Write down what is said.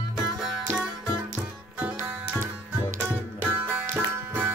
(no speech)